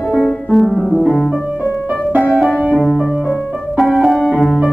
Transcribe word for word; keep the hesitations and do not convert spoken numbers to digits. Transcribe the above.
(no speech)